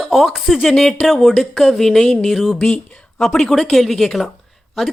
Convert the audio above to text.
ஆக்சிஜனேற்ற ஒடுக்க வினை நிரூபி அப்படி கூட கேள்வி கேட்கலாம். அது.